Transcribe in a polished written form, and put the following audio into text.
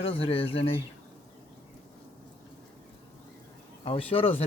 Розгризений. А ось.